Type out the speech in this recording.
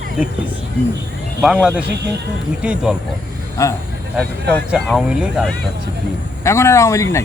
দেখতেছি। বাংলাদেশে কিন্তু দুইটাই দল পড়ে। হ্যাঁ, একটা হচ্ছে আওয়ামী লীগ আর একটা হচ্ছে বিএনপি। এখন আর আওয়ামী লীগ নাই।